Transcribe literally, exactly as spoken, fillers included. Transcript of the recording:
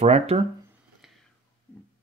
Refractor.